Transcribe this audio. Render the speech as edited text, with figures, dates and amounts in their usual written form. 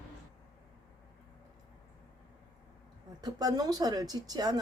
텃밭 농사를 짓지 않아.